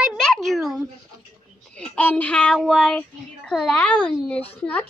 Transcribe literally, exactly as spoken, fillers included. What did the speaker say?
My bedroom. And our clown is not.